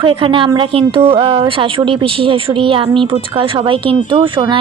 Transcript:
এখানে আমরা কিন্তু শাশুড়ি, পিসি শাশুড়ি, আমি, পুচকা সবাই কিন্তু সোনা।